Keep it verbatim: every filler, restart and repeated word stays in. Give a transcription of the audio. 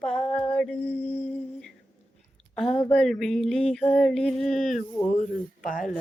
பாடு. அவள் விழிகளில் ஒரு பல.